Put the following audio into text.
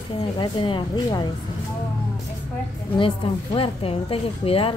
Va a tener arriba, dice. No es fuerte. No es tan fuerte, ahorita hay que cuidar.